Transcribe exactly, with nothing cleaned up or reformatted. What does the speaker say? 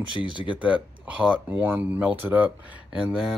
Cheese to get that hot, warm, melted up. And then